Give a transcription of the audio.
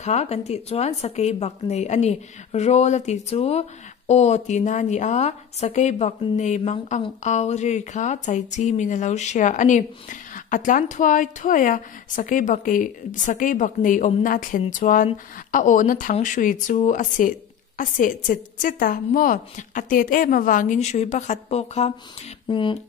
Kha kan tih chuan sakei bak nei a ni. Rawl a tih chu aw tihna a ni a, sakei bak nei mang ang au ri kha chaichimin a lo hria a ni. A tlan thuai thuai a, sakei bak nei awmna a thlen chuan a awhna thang hrui chu a seh chet chet a maw? A tet em avangin hrui pakhat pawh kha.